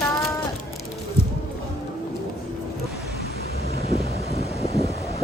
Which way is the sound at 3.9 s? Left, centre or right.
Left.